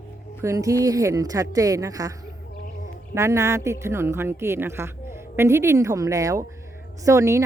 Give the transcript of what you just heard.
พื้นที่เห็นชัดเจนนะคะ ด้านหน้าติดถนนคอนกรีตนะคะ เป็นที่ดินถมแล้ว โซนนี้